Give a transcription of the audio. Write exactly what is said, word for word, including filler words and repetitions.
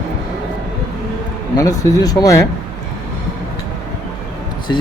মানে সিজন সময়ে।